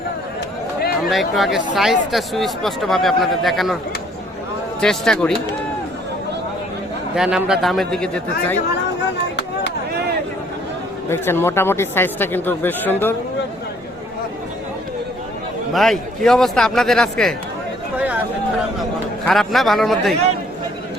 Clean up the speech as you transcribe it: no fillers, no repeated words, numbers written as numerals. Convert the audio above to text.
আমরা একটু আগে সাইজটা সুস্পষ্টভাবে আপনাদের দেখানোর চেষ্টা করি, দেন আমরা দামের দিকে যেতে চাই। দেখছেন মোটামুটি সাইজটা কিন্তু বেশ সুন্দর। ভাই, কি অবস্থা আপনাদের আজকে? খারাপ না, ভালোর মধ্যেই?